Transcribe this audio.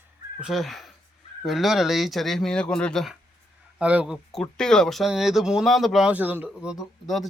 പക്ഷേ വലിയവരല്ലേ ഈ ചെറിയ മീനെ കൊണ്ടിട്ട്, അല്ല കുട്ടികളാണ്. പക്ഷേ ഇത് മൂന്നാമത്തെ പ്രാവശ്യം ഇതുണ്ട്. ഇതിനകത്ത്.